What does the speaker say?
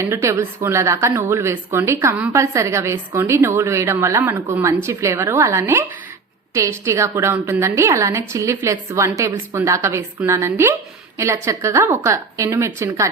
2 table స్పూన్ల దాకా నువ్వులు వేసుకోండి. కంపల్సరిగా వేసుకోండి. నువ్వులు వేయడం వల్ల మనకు మంచి ఫ్లేవరు అలానే టేస్టీగా కూడా ఉంటుందండి. అలానే chilli flakes 1 table spoon దాకా వేసుకున్నానండి. ఇలా చక్కగా ఒక ఎండుమిర్చిని కట్